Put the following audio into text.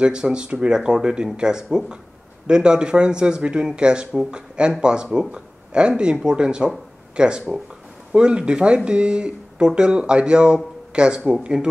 Transactions to be recorded in cashbook, then the differences between cashbook and passbook, and the importance of cashbook. We will divide the total idea of cashbook into